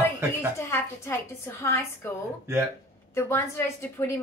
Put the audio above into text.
I used to have to take to high school. Yeah. The ones that I used to put in